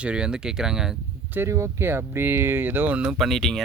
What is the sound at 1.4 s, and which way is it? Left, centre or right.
Speech, right.